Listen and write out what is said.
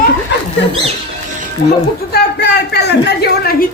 તું તો પેલા જેવો નહીં.